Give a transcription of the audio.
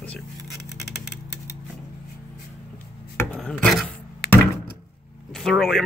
I'm thoroughly